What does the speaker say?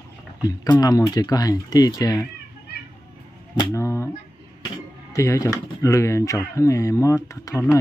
Koj nqa mus ces koj hais tij tias nim no twb yog ib co lw ntsaum pheej muab tho noj.